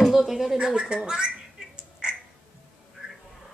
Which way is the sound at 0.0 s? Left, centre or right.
Centre.